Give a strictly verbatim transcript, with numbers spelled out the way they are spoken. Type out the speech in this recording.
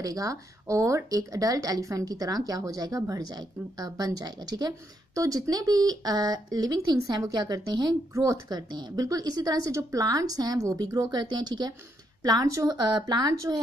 करेगा और एक अडल्ट एलिफेंट की तरह क्या हो जाएगा, बढ़ जाएगा, बन जाएगा, ठीक है। तो जितने भी लिविंग थिंग्स हैं वो क्या करते हैं, ग्रोथ करते हैं। बिल्कुल इसी तरह से जो प्लांट्स हैं वो भी ग्रो करते हैं, ठीक है। प्लांट जो प्लांट जो है।